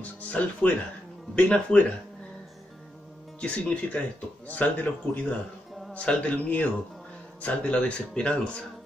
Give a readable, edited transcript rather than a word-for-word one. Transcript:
Sal fuera, ven afuera. ¿Qué significa esto? Sal de la oscuridad, sal del miedo, sal de la desesperanza.